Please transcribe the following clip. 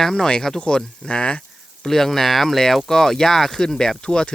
น้ำหน่อยครับทุกคนนะ เปลืองน้ำแล้วก็หญ้าขึ้นแบบทั่วถึง